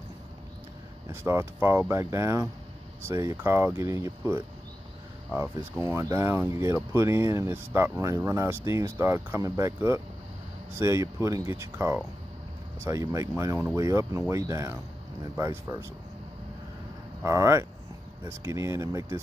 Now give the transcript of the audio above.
and start to fall back down, sell your call, get in your put. If it's going down, you get a put in and it stop running, run out of steam, start coming back up, sell your put and get your call. That's how you make money on the way up and the way down, and vice versa. All right, let's get in and make this.